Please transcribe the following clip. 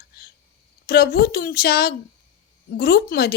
प्रभू तुमच्या ग्रुपमध्ये.